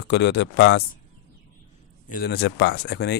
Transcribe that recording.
করলে কত? 5। এই জন্য হচ্ছে 5। এখন এই।